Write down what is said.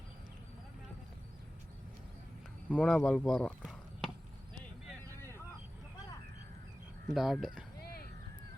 மூணாவது பால் போடுறோம். டாட்டு.